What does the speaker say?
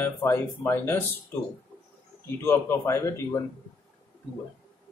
5 minus 2, T2 आपका 5 है, T1 2 है।